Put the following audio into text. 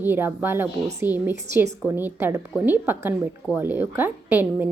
ఈ రవ్వలో పోసి మిక్స్ చేసుకొని తడుపుకొని పక్కన పెట్టుకోవాలి ఒక 10 మినిట్స్.